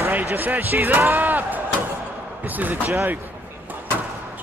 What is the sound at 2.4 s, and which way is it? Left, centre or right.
Speech, right.